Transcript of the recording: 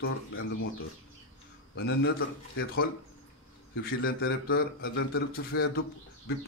عند الموتور، وهنا ال neutre كيدخل كيمشي l'interrupteur. هاد l'interrupteur فيها deux.